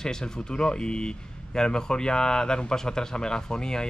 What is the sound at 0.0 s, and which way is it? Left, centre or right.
Speech, centre.